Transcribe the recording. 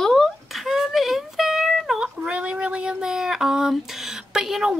Kind of in there, not really, really in there. But you know